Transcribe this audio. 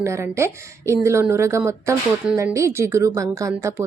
ఉన్నారంటే ఇందులో నురగ మొత్తం పోతుందండి, జిగురు బంక అంతా పోతుంది.